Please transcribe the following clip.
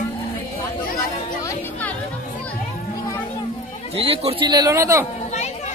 जी जी कुर्सी ले लो ना तो।